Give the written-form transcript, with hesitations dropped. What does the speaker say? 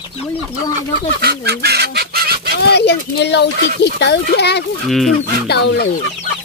Như lâu chỉ tới thế, tàu rồi.